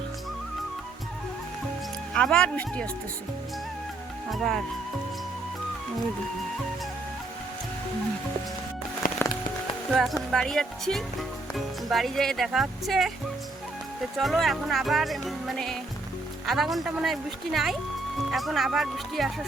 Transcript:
আবার বৃষ্টি আসতেছে, আবার ওই দেখো। তো এখন বাড়ি যাচ্ছি, বাড়ি যেয়ে দেখা হচ্ছে। তো চলো, এখন আবার মানে আধা ঘন্টা মনে হয় বৃষ্টি নাই, এখন আবার বৃষ্টি আসা।